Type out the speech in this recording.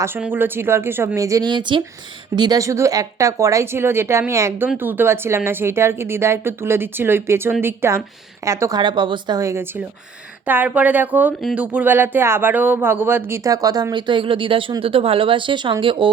বাসনগুলো ছিল আর কি সব মেজে নিয়েছি। দিদা শুধু একটা কড়াই ছিল যেটা আমি একদম তুলতে পারছিলাম না, সেইটা আর কি দিদা একটু তুলে দিচ্ছিলো, ওই পেছন দিকটা এত খারাপ অবস্থা হয়ে গেছিলো। তারপরে দেখো দুপুরবেলাতে আবারও ভগবত গীতা কথামৃত এগুলো দিদা শুনতে তো ভালোবাসে, সঙ্গে ও।